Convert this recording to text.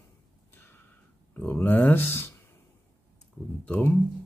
12 kuntum.